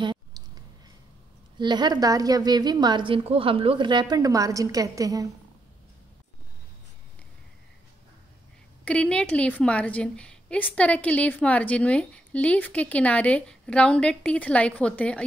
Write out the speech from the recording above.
हैं। लहरदार या वेवी मार्जिन को हम लोग रैपेंड मार्जिन कहते हैं। Crenate leaf margin, इस तरह की लीफ मार्जिन में लीफ के किनारे rounded teeth like होते हैं।